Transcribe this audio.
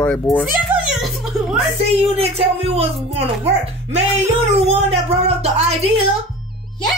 All right, boys. See, I told you this would work. See, you didn't tell me it was going to work. Man, you're the one that brought up the idea. Yeah.